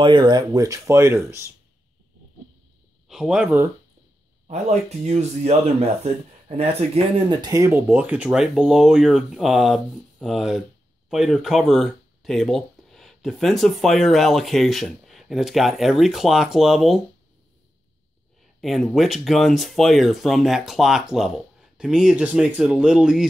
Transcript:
Fire at which fighters. However, I like to use the other method, and that's again in the table book. It's right below your fighter cover table. Defensive fire allocation. And it's got every clock level and which guns fire from that clock level. To me, it just makes it a little easier.